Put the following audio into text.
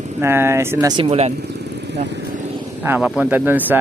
Na nasimulan, no? Papunta dun sa